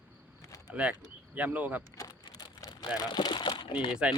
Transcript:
อันแรกย่ำโลครับ แรกแล้วอันนี้ใส่